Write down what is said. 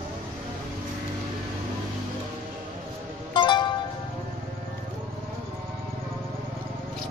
(no speech)